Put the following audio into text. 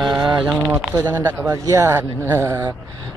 Yang motor jangan tak kebagian.